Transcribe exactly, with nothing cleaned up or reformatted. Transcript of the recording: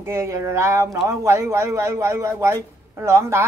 Kia ra ông nội quay quay quay quay quay quay loạn đá.